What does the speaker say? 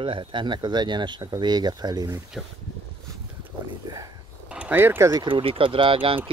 Lehet ennek az egyenesnek a vége felé még csak. Tehát van idő. Na, érkezik Rudika drágánk.